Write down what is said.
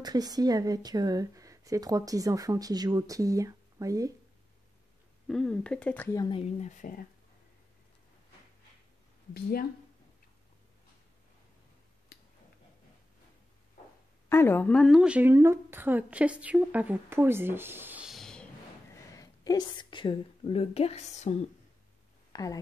Ici avec ces trois petits-enfants qui jouent aux quilles, voyez? Peut-être il y en a une à faire. Bien. Alors, maintenant, j'ai une autre question à vous poser. Est-ce que le garçon à la